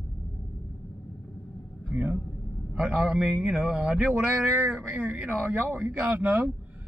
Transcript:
You know, I mean, you know, I deal with that area, you know, you guys know.